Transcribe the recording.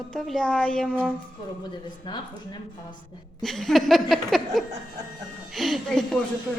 Виготовляємо. Скоро буде весна, пожнем пасти. Дай Боже.